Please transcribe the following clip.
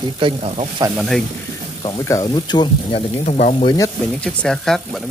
Ký kênh ở góc phải màn hình, cộng với cả ở nút chuông để nhận được những thông báo mới nhất về những chiếc xe khác bạn.